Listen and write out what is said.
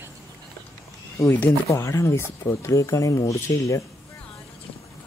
ഓ, ഇതെന്ത് പാടാണ് ഗൈസ്. കൊത്തിലേക്കാണെങ്കിൽ മൂർച്ചയില്ല.